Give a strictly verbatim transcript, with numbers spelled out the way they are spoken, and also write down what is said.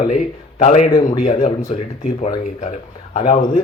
தலையிட முடியாது அப்படின்னு சொல்லிட்டு தீர்ப்பு வழங்கியிருக்காரு. அதாவது.